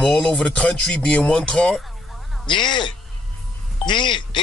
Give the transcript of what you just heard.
All over the country be in one car? Yeah. Yeah.